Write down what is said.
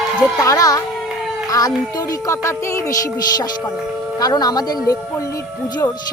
যে তারা আন্তরিকতাতেই বেশি বিশ্বাস করে, কারণ আমাদের লেকপল্লীর পুজোর।